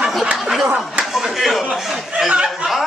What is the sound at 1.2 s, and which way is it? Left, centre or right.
Speech, centre.